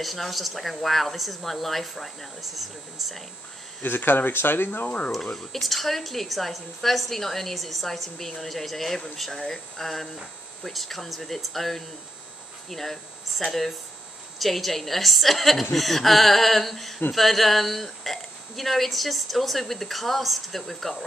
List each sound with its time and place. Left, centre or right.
0.0 s speech: centre
3.8 s speech: left
4.8 s speech: left
5.1 s speech: centre
9.1 s a sound: centre
10.6 s speech: centre